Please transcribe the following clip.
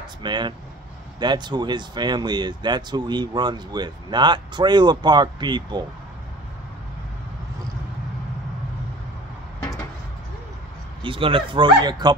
Man. That's who his family is. That's who he runs with. Not trailer park people. He's going to throw you a couple.